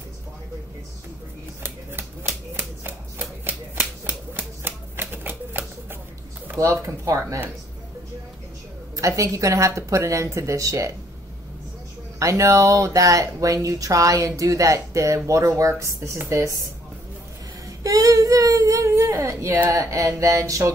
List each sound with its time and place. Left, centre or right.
1.6 s shuffling cards: right
7.1 s a woman's voice: right
8.9 s a woman's voice: right
12.2 s a woman's voice: right
17.6 s a woman's voice: right